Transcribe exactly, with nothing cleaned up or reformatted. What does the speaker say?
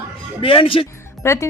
ब्याऐंशी. प्रति.